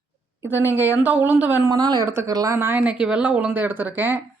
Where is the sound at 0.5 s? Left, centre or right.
Right.